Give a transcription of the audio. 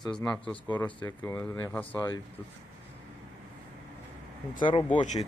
Це знак со скорості, який вони гасають тут. Ну, це робочий.